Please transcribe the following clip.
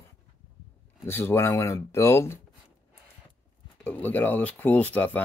This is what I'm going to build. But look at all this cool stuff